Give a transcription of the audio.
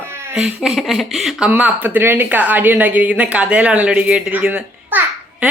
അമ്മ അപ്പത്തിന് വേണ്ടി അടി ഉണ്ടാക്കിയിരിക്കുന്ന കഥയിലാണല്ലോ അടി കേട്ടിരിക്കുന്നത്.